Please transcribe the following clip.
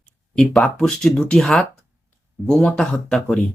এই পাপ পুরুষটি দুটি হাত গোমাতা হত্যা করে।